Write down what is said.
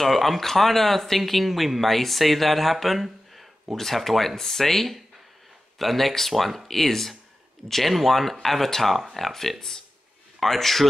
So I'm kind of thinking we may see that happen. We'll just have to wait and see. The next one is Gen 1 Avatar outfits. I truly